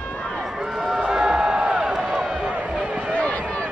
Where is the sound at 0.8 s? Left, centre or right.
Centre.